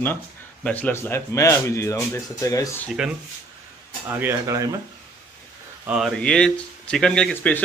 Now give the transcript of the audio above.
ना bachelors life मैं अभी जी रहा हूँ। देख सकते हैं गाइस, चिकन आ गया है कढ़ाई में, और ये चिकन का एक स्पेशल।